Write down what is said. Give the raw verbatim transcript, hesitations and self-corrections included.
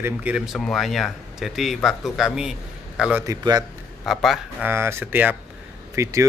Kirim-kirim semuanya. Jadi waktu kami kalau dibuat apa uh, setiap video.